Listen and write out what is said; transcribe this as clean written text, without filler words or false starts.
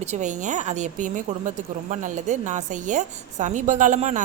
வைங்க. அது எப்பயுமே குடும்பத்துக்கு ரொம்ப நல்லது. நான் செய்ய சமீப காலமாக நான்.